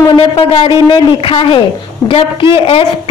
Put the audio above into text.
मुनेपगारी ने लिखा है, जबकि एस.